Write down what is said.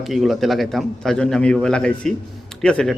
বাকিগুলোতে লাগাইতাম, তার জন্য আমি এইভাবে লাগাইছি, ঠিক আছে। এটা।